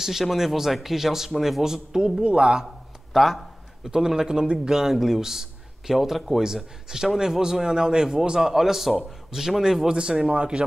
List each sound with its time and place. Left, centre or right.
0.0 s a man's voice: centre
2.2 s a man's voice: right
3.1 s a sound: centre
3.9 s a man's voice: centre
4.7 s a man's voice: centre
6.4 s a man's voice: centre